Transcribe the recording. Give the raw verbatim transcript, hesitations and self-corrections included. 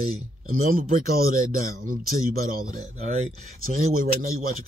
I mean, I'm gonna break all of that down. I'm gonna tell you about all of that. All right. So anyway, right now you watch a